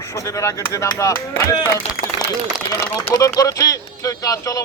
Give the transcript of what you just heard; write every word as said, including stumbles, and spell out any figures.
দিনের আগের দিন আমরা আলিফ সাহেবের নেতৃত্বে সেখানে আমরা উদ্বোধন করেছি। সেই কাজ চলো।